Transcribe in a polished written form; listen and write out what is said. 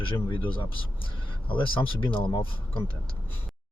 Режиму відеозапису. Але сам собі наламав контент.